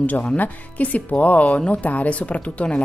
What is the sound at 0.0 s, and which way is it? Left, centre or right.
Speech, left.